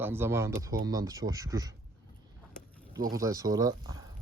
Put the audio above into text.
Tam zamanında tohumlandı çok şükür. 9 ay sonra.